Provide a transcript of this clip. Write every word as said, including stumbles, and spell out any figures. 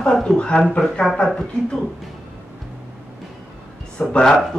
Tuhan berkata begitu? Sebab